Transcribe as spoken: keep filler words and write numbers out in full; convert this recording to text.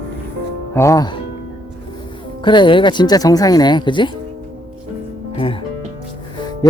아, 그래, 여기가 진짜 정상이네. 그지? 응.